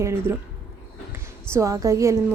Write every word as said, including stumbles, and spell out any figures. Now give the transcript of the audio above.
ಹೇಳಿದರು. ಸೊ ಹಾಗಾಗಿ ಅಲ್ಲಿ.